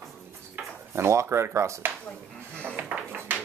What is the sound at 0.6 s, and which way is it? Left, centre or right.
Drawer open or close, right.